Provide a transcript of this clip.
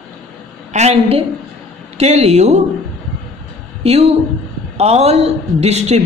And tell you, you all distribute.